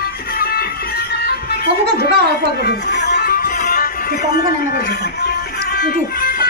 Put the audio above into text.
কমুকে ঝোঁকা অল্প অল্প করে। তুই কমুকে নানা করে ঝোঁকা উঠুক।